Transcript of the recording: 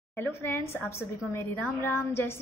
Hello friends, आप सभी को मेरी राम राम, जय।